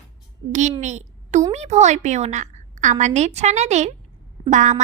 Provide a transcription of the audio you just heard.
গিন্নি, তুমি ভয় পেও না, আমাদের ছানাদের বা।